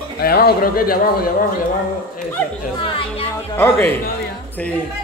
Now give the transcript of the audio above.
Ahí abajo, creo que es de abajo, de abajo, de abajo. Eso, eso. Ok. Sí.